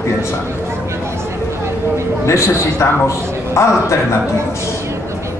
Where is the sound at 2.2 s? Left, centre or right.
Left.